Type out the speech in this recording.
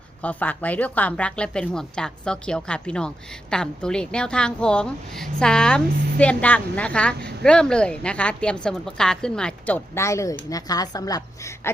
ขอฝากไว้ด้วยความรักและเป็นห่วงจากซอเขียวค่ะพี่น้อง ตามตัวเลขแนวทางของ3เซียนดังนะคะ เริ่มเลยนะคะ เตรียมสมุดปากกาขึ้นมาจดได้เลยนะคะสำหรับ